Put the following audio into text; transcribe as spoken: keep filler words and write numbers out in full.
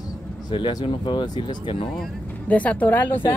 Se le hace uno feo decirles que no. Desatorarlos, ¿eh?